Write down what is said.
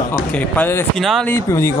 Ok, parere finali prima di